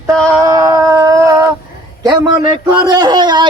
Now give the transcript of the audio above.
কেমন করে।